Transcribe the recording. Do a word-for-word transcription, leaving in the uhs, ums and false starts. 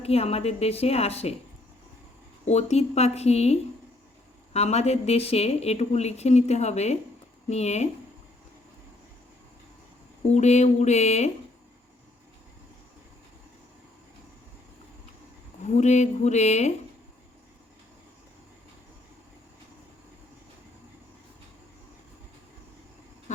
আমাদের দেশে আসে। অতীত পাখি আমাদের দেশে, এটুকু লিখে নিতে হবে, নিয়ে উড়ে উড়ে ঘুরে ঘুরে।